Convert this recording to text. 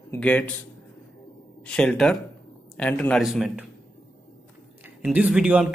gets shelter and nourishment. In this video, I am